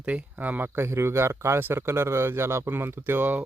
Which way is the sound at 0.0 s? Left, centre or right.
Centre.